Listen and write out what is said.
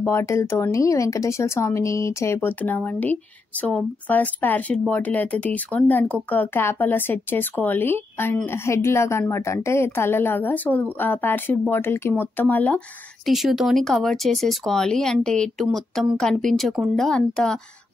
బాటిల్తోని వెంకటేశ్వర స్వామిని చేయబోతున్నామండి. So first parachute bottle అయితే తీసుకొని దానికి ఒక క్యాప్ అలా సెట్ చేసుకోవాలి, అండ్ హెడ్ లాగా అనమాట, అంటే తలలాగా. సో ఆ పారాషూట్ బాటిల్కి మొత్తం అలా టిష్యూతోని కవర్ చేసేసుకోవాలి, అంటే ఎటు మొత్తం కనిపించకుండా అంత.